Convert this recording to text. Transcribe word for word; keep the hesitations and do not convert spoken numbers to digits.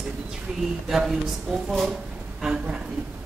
With the three W's Oval and Grantley.